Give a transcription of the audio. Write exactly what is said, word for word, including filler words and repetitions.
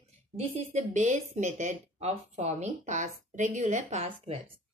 This is the base method of forming past regular past verbs.